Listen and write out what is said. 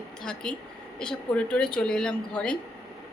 থাকি। এসব করে টোরে চলে এলাম ঘরে।